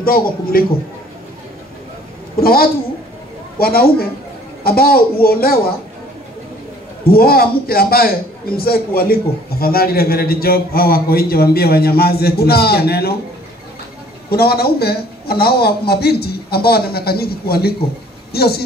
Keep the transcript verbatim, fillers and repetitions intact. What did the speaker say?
Mdogo kumliko. Kuna watu wanaume ambao huolewa huoa mke ambaye ni mzee kuwaliko. Tafadhali Reverend Job, hao wako nje waambie wanyamaze, tunasikia neno. Kuna wanaume wanaoa mabinti ambao wana miaka nyingi kuwaliko. Hiyo si.